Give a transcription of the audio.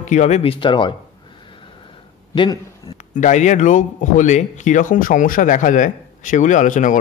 কীভাবে বিস্তার হয়। দেন ডায়রিয়ার রোগ হলে কীরকম সমস্যা দেখা যায় সেগুলি আলোচনা করো।